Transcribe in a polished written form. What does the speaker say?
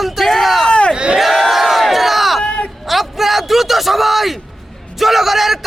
আপনারা দ্রুত সবাই জনগণের।